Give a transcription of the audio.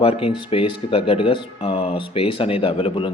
Parking స్పేస్కి తగ్గట్టుగా space అనేది available.